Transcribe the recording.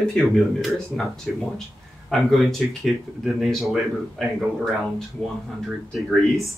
A few millimeters, not too much. I'm going to keep the nasolabial angle around 100 degrees.